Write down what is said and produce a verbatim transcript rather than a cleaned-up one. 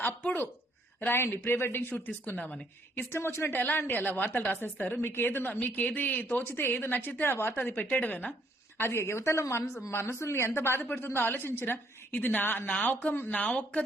అప్పుడు రాయండి pre wedding shoot తీసుకున్నామని. ఇష్టం వచ్చినట్టు ఎలా అండి అలా వార్తలు రాసేస్తారు? మీకు ఏది మీకు ఏది తోచితే, ఏది నచ్చితే ఆ వార్త అది పెట్టేయడమేనా? అది యువతల మనసు మనసుల్ని ఎంత బాధ పెడుతుందో ఆలోచించరా? ఇది నా నా ఒక్క నా ఒక్క.